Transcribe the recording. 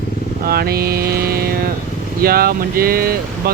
आणि या म्हणजे.